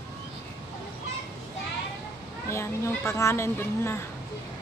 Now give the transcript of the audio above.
Ayan, yung panganay dun na.